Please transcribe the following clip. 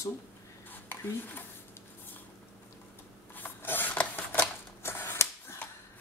Puis.